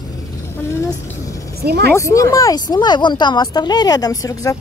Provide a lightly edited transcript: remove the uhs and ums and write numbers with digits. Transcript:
Снимай, ну снимай, снимай. Вон там оставляй рядом с рюкзаком.